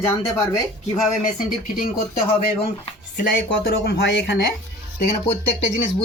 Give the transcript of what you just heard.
জানতে পারবে কিভাবে মেশিনটি ফিটিং করতে হবে এবং সেলাই কত রকম হয় এখানে। তো এখানে প্রত্যেকটা জিনিস।